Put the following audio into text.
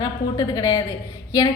போட்டது கிடையாது. எனக்கு.